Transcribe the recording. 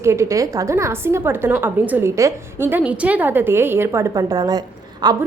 கேட்டுட்டு ககனை அசிங்கப்படுத்தணும் அப்படின்னு சொல்லிட்டு இந்த நிச்சயதார்த்தத்தையே ஏற்பாடு பண்ணுறாங்க.